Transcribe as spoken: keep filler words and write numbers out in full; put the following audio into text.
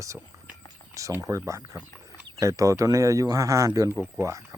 ส่ง สองร้อยบาทครับ ไก่ต่อตัวนี้อายุห้าห้าเดือนกว่าๆครับ